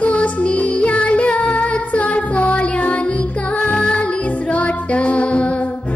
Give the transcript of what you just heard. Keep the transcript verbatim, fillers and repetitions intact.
कोसनियाल्या चलफोल्यांनी कालीस रोटा.